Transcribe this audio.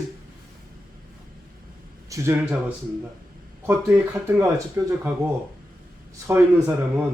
주제를 잡았습니다. 콧등이 칼등과 같이 뾰족하고 서 있는 사람은.